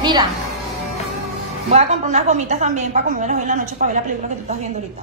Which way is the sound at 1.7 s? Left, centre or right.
Right.